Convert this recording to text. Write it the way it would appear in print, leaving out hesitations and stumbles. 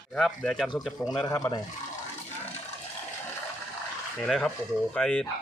ครับเดี๋ยวอาจารย์สุกจะปรุงแล้วนะครับบัดนี้ นี่เลยครับโอ้โหไก่